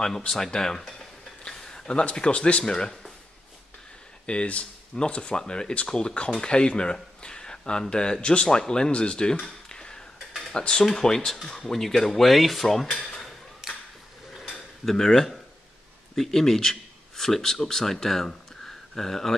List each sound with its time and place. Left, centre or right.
0.3 s speech: centre
4.3 s speech: left; by 12.8 s centre
13.6 s a sound: centre
14.9 s speech: centre